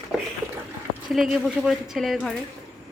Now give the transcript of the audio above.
ছেলে গিয়ে বসে পড়েছে ছেলের ঘরে।